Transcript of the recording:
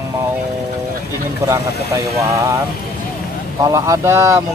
Mau ingin berangkat ke Taiwan, kalau ada.